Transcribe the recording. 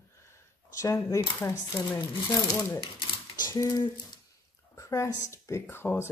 Gently press them in. You don't want it too pressed because